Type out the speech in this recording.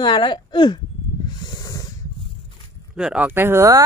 อเลย อื้อ เลือดออกแต่เหิ